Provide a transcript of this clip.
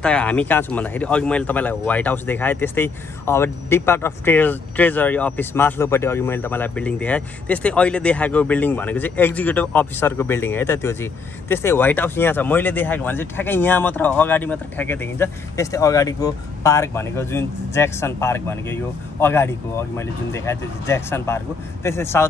त हामी कहाँ छौँ भन्दाखेरि अघि मैले तपाईँलाई व्हाइट हाउस देखाएँ, त्यस्तै अब depart of treasury office माथिल्लोपट्टि अघि मैले तपाईँलाई बिल्डिङ देखाएँ। त्यस्तै अहिले देखाएको बिल्डिङ भनेको चाहिँ एक्जिक्युटिभ अफिसरको बिल्डिङ है त त्यो चाहिँ। त्यस्तै व्हाइट हाउस यहाँ छ, मैले देखाएको भने चाहिँ ठ्याक्कै यहाँ मात्र अगाडि मात्र ठ्याक्कै देखिन्छ। त्यस्तै अगाडिको पार्क भनेको जुन ज्याक्सन पार्क भनेको यो अगाडिको अघि मैले जुन देखाएँ त्यो चाहिँ ज्याक्सन पार्क हो। त्यस्तै साउथ।